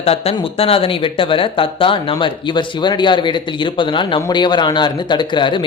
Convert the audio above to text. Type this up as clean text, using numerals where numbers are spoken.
தத்தன் முத்தநாதனை வெட்டவர தத்தா நமர் இவர் சிவனடியார் வேடத்தில் இருப்பதனால் நம்முடையவர் ஆனார்னு தடுக்கிறாரு.